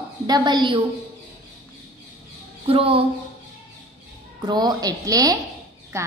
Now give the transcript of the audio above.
W, crow. Crow એટલે.